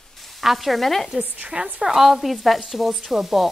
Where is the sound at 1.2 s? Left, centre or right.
Right.